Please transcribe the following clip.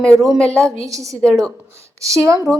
ರೂಮೆಲ್ಲ ವೀಕ್ಷಿಸಿದಳು. Shivam room.